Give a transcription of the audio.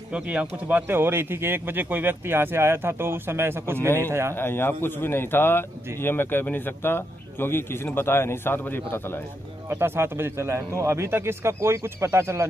क्योंकि यहाँ कुछ बातें हो रही थी कि 1 बजे कोई व्यक्ति यहाँ से आया था, तो उस समय ऐसा कुछ भी नहीं था। यहाँ कुछ भी नहीं था, ये मैं कह भी नहीं सकता क्योंकि किसी ने बताया नहीं, 7 बजे पता चला है। पता 7 बजे चला है, तो अभी तक इसका कोई कुछ पता चला।